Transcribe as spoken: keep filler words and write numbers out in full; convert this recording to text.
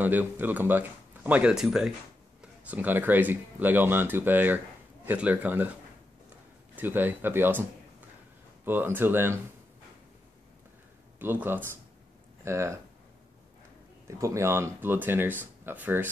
Do. It'll come back. I might get a toupee. Some kind of crazy Lego Man toupee or Hitler kind of toupee. That'd be awesome. But until then, blood clots. Uh, they put me on blood thinners at first.